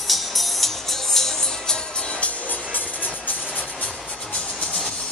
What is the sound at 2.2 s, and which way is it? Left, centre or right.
Music, left.